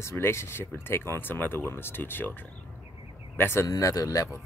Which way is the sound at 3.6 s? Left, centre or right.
Left.